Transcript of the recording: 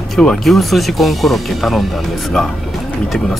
今日は牛すじコンコロッケ頼んだんですが、見てくだ